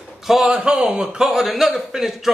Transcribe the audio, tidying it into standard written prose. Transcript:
Call it home, we'll call it another finished drawing.